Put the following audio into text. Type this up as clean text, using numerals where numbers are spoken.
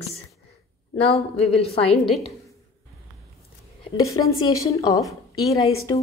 Now we will find it. Differentiation of e raised to